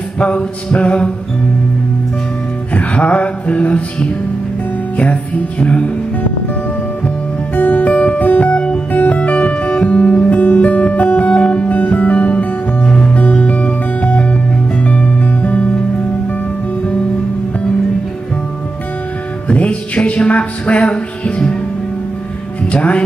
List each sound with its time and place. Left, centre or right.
0.2 s music: left
2.7 s music: left
7.5 s music: left
7.8 s music: left
12.4 s music: centre
19.4 s music: left
22.7 s music: left